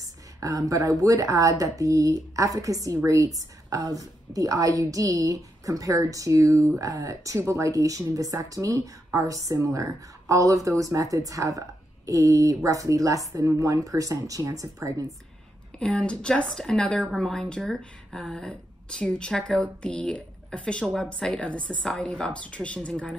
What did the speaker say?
But I would add that the efficacy rates of the IUD compared to tubal ligation and vasectomy are similar. All of those methods have a roughly less than 1% chance of pregnancy. And just another reminder to check out the official website of the Society of Obstetricians and Gynecologists.